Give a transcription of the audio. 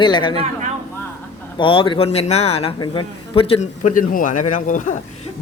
นี่แหละครับนี่ อ๋อ เป็นคนเมียนมานะ เป็นคน เพิ่นจนหัวนะพี่น้อง เพราะว่า